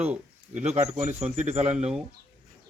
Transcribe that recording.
ఇల్లు కట్టుకొని సొంతింటి కలను.